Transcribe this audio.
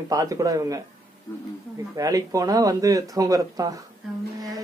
பார்த்து கூட இவங்க வேலைக்கு போனா வந்து தூங்குறது தான்.